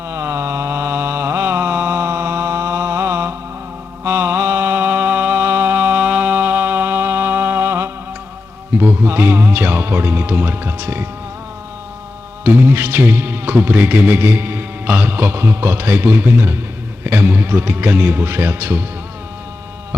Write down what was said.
বহুদিন যাওয়া পড়েনি তোমার কাছে। তুমি নিশ্চয়ই খুব রেগে মেগে আর কখনো কথাই বলবে না এমন প্রতিজ্ঞা নিয়ে বসে আছো।